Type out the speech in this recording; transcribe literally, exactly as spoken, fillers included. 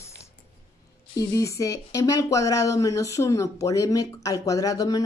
Y dice m al cuadrado menos uno por m al cuadrado menos